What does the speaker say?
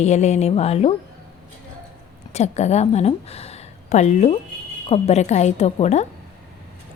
వేయలేని వాళ్ళు చక్కగా మనం పళ్ళు కొబ్బరికాయతో కూడా.